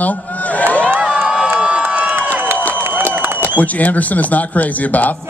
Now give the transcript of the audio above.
Which Anderson is not crazy about.